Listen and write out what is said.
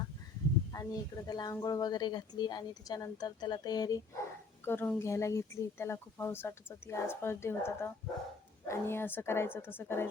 आणि इकडं त्याला आंघोळ वगैरे घातली आणि त्याच्यानंतर त्याला तयारी करून घ्यायला घेतली. त्याला खूप हौस वाटत होती, आज फर्स्ट डे होता तर, आणि असं करायचं तसं करायचं.